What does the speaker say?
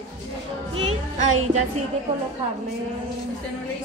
Y ahí ya sigue colocarle.